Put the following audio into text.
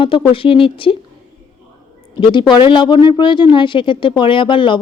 মতো কষিয়ে নিচ্ছি। যদি পরে লবণের প্রয়োজন হয় সেক্ষেত্রে পরে আবার লবণ।